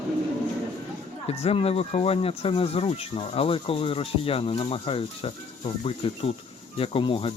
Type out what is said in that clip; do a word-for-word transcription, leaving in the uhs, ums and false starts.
Підземне виховання – це незручно, але коли росіяни намагаються вбити тут якомога.